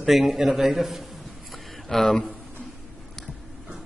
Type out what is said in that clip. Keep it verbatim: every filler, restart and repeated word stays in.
Being innovative. Um,